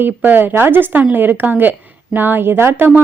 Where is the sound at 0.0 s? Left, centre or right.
Right.